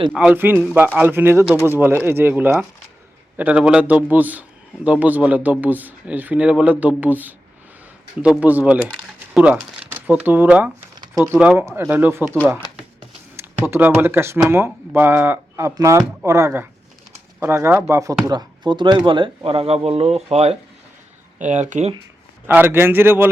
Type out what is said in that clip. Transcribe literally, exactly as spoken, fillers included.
আলফিন বা আলফিনের দবুজ বলে। এই যে এগুলা, এটারে বলে দব্বুজ, দব্বুজ বলে, দব্বুজ। এই ফিনের বলে দব্বুজ, দব্বুজ বলে। ফতুরা, ফতুরা, ফতুরা, এটা হলো ফতুরা, ফতুরা বলে ক্যাশমেমো বা আপনার অরাগা, অরাগা বা ফতুরা, ফতুরাই বলে, অরাগা বললেও হয় এই আর কি। আর গেঞ্জিরে বলে।